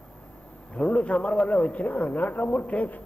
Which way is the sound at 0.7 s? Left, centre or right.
Left.